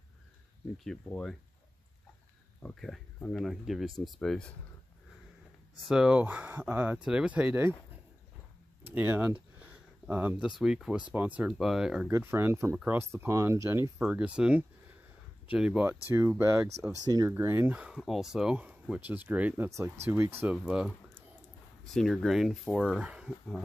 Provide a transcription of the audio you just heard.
You cute boy. Okay, I'm gonna give you some space. So today was Hayday, and this week was sponsored by our good friend from across the pond, Jenny Ferguson. Jenny bought 2 bags of senior grain also, which is great. That's like 2 weeks of senior grain for